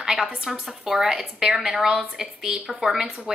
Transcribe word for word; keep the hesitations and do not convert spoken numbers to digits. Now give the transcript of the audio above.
I got this from Sephora. It's Bare Minerals. It's the Performance